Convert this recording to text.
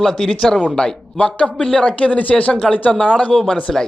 തിരിച്ചറിവുണ്ടായി. വഖഫ് bill ഇറക്കിയതിന് ശേഷം കളിച്ച നാടകവും മനസ്സിലായി.